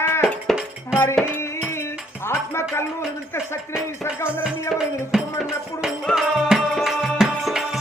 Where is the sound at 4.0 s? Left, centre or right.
Left.